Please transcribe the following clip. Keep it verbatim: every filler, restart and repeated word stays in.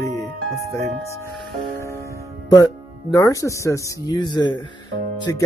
Of things. But narcissists use it to get